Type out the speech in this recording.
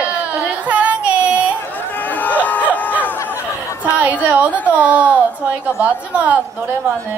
우리 사랑해. 자, 이제 어느덧 저희가 마지막 노래만을.